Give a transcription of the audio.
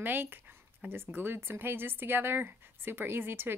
Make. I just glued some pages together. Super easy to